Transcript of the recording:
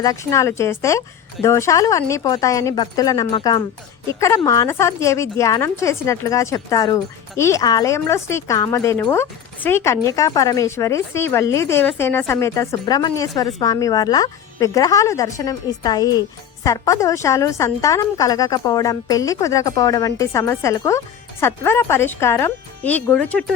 ప్రదక్షిణాలు చేస్తే దోషాలు అన్నీ పోతాయని భక్తుల నమ్మకం. ఇక్కడ మానసాదేవి ధ్యానం చేసినట్లుగా చెప్తారు. ఈ ఆలయంలో శ్రీ కామధేనువు, శ్రీ కన్యకా పరమేశ్వరి, శ్రీ వల్లీ దేవసేన సమేత సుబ్రహ్మణ్యేశ్వర స్వామి వార్ల విగ్రహాలు దర్శనం ఇస్తాయి. సర్పదోషాలు, సంతానం కలగకపోవడం, పెళ్లి కుదరకపోవడం వంటి సమస్యలకు సత్వర పరిష్కారం ఈ గుడి చుట్టూ.